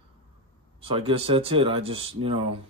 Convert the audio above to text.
So I guess that's it. I just, you know,